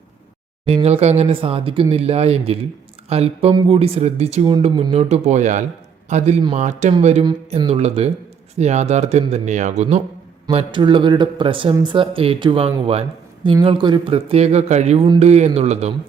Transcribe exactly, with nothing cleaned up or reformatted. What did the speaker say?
നിങ്ങൾക്കങ്ങനെ സാധിക്കുന്നില്ല എങ്കിൽ അല്പം കൂടി ശ്രദ്ധിച്ചുകൊണ്ട് മുന്നോട്ട് പോയാൽ അതിൽ മാറ്റം വരും എന്നുള്ളത് യാഥാർത്ഥ്യം തന്നെയാകുന്നു. മറ്റുള്ളവരുടെ പ്രശംസ ഏറ്റുവാങ്ങുവാൻ നിങ്ങൾക്കൊരു പ്രത്യേക കഴിവുണ്ട് എന്നുള്ളതും.